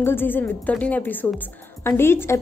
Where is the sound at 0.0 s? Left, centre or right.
Centre.